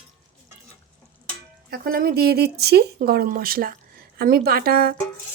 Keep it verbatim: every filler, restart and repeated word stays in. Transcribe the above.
এখন আমি দিয়ে দিচ্ছি গরম মশলা। আমি বাটা।